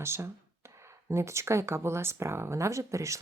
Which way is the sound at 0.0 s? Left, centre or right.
Right.